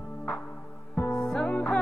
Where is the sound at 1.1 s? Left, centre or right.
Centre.